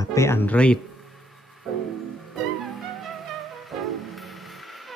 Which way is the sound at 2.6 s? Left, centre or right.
Centre.